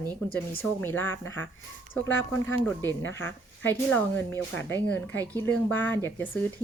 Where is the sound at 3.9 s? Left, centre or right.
Centre.